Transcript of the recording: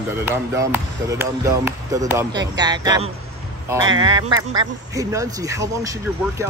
Da da dum dum, da da dum dum, da da dum dum dum. Hey Nunzi, how long should your workout